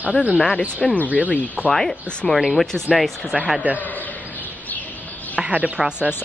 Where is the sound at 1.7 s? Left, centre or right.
Centre.